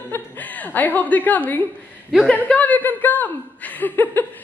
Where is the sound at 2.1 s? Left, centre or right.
Centre.